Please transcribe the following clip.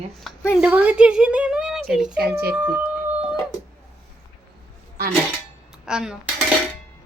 ఎంత బాగా చేసింది. చెనిక్కాయల చట్నీ అన్నం. అన్నం.